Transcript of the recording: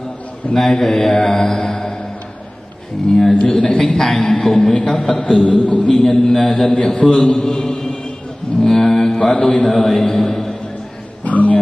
Hôm nay về dự lễ khánh thành cùng với các Phật tử cũng như nhân dân địa phương có đôi lời.